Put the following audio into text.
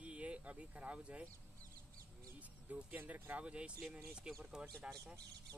ये अभी ख़राब हो जाए, इस धूप के अंदर ख़राब हो जाए, इसलिए मैंने इसके ऊपर कवर चढ़ा रखा है।